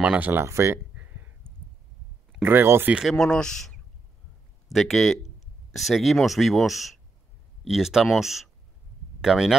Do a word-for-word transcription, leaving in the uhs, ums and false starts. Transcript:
Hermanas en la fe, regocijémonos de que seguimos vivos y estamos caminando.